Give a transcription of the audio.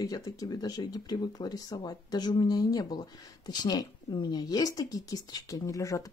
Я такими даже и не привыкла рисовать. Даже у меня и не было. Точнее, у меня есть такие кисточки, они лежат.